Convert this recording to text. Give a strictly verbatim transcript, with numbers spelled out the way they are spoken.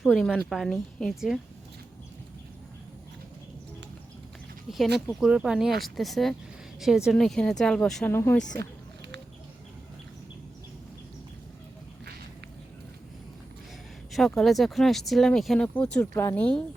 পরিমাণ পানি। এই যে এখানে পুকুরের পানি আসতেছে, সেই জন্য এখানে জাল বসানো হয়েছে। সকালে যখন আসছিলাম এখানে প্রচুর পানি।